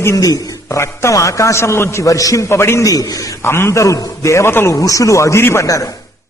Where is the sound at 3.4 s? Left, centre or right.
Left.